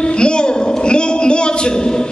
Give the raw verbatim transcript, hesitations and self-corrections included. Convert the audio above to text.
Moore, Morton.